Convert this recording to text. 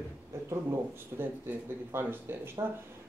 е трудно студентите да ги хванеш за тези неща.